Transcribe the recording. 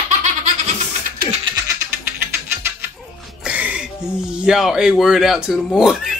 Y'all, a word out to the morning.